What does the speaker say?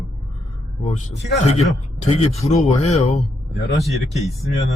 뭐 되게 티가 나죠? 되게 부러워해요. 여럿이 이렇게 있으면은.